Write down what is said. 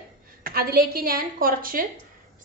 അതിലേക്ക് ഞാൻ കുറച്ച്